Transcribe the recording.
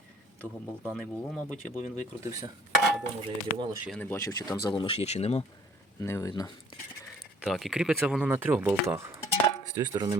Того болта не було, мабуть, або він викрутився, або може й одірвало, що я не бачив, чи там заломиш є, чи нема. Не видно. Так, і кріпиться воно на трьох болтах. З цієї сторони.